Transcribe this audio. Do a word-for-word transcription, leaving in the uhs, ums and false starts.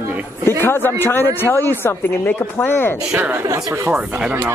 Because I'm trying to tell you something and make a plan. Sure, let's record. I don't know.